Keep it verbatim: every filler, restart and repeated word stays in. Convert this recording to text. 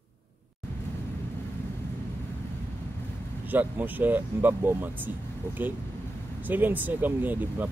Jacques, monchè, m pap ba w manti, ok? Se vennsenk an m gen depi m ap.